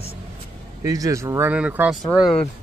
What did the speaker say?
He's just running across the road.